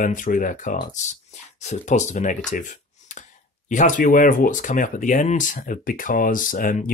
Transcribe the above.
Through their cards. So it's positive and negative. You have to be aware of what's coming up at the end because you